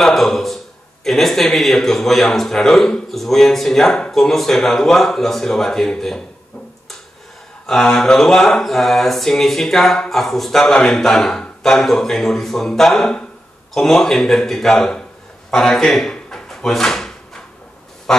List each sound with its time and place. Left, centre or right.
0.0 s a sound: centre
1.0 s a man's voice: centre
7.6 s mantra: centre
15.5 s drawer open or close: centre